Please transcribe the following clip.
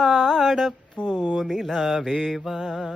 വാടപ്പൂ നിലാവേ വാ.